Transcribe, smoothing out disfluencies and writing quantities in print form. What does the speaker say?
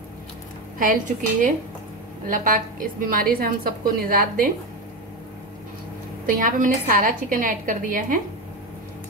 फैल चुकी है। अल्लाह पाक इस बीमारी से हम सबको निजात दें। तो यहाँ पे मैंने सारा चिकन ऐड कर दिया है।